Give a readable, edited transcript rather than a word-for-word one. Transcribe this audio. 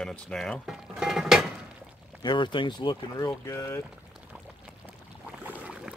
Minutes now. Everything's looking real good.